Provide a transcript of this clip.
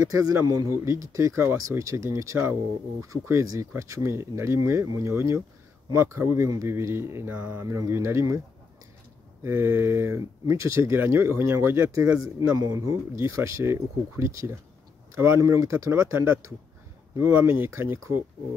Zina muntu Ligue Iteka wasohoye icegeranyo cawo c'ukwezi kwa 11 Munyonyo umwaka w'2021. Muri ico cegeranyo, ihonyangwa ry'agateka muntu ryifashe uku gukurikira: abantu 36 nibo bamenyekanye ko.